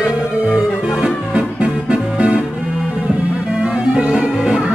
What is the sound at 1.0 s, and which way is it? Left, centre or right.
Music, right.